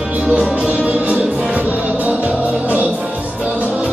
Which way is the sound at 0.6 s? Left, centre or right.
Right.